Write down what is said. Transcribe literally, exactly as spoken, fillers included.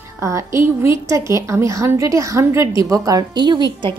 এই উইগটাকে আমি হান্ড্রেডে হান্ড্রেড দিব, কারণ এই উইগটাকে।